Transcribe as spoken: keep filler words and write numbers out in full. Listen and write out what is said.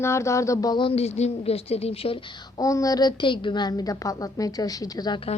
Arda arda balon dizdim, göstereyim şöyle. Onları tek bir mermide patlatmaya çalışacağız arkadaşlar.